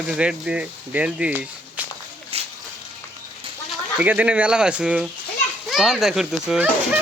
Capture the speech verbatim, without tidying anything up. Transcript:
Red দিয়ে ঢেল this. ঠিক দিনে মেলা পাইছু, কখন তাই করতেছু?